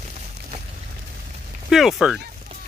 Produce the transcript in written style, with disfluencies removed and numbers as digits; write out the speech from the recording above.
Buford.